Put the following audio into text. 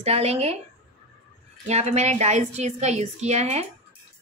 डालेंगे। यहाँ पे मैंने डाइस चीज़ का यूज़ किया है।